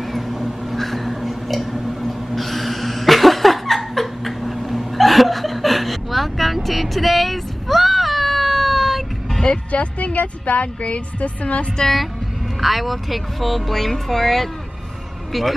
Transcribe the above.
Welcome to today's vlog! If Justin gets bad grades this semester, I will take full blame for it. What?